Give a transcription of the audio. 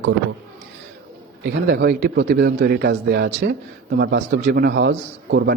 করব। এখানে দেখো একটি প্রতিবেদন তৈরির কাজ দেওয়া আছে। তোমার বাস্তব জীবনে হজ, কোরবানি।